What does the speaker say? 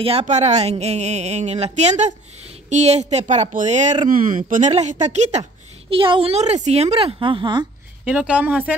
Allá para en las tiendas y para poder poner las estaquitas. Y ya uno resiembra. Ajá. Es lo que vamos a hacer.